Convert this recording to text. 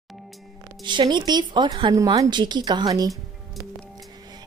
शनिदेव और हनुमान जी की कहानी।